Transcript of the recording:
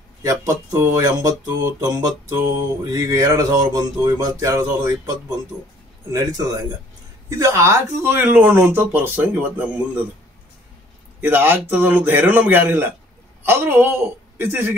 70, 80, 90, ಈಗ 2000 ಬಂತು, ಮತ್ತು 2020 ಬಂತು, ನಡೀತದ ಹಂಗೆ. ಇದು ಆಗ್ತದೋ ಇಲ್ಲೋ ಅನ್ನುವಂಥ ಪ್ರಸಂಗ ಇವತ್ತು ನಮ್ಮ ಮುಂದದು. ಇದು ಆಗ್ತದ ಅನ್ನೋ ಧೈರ್ಯ ನಮ್ಗೆ ಯಾರಿಲ್ಲ. ಆದರೂ ಇತ್ತೀಚೆಗೆ.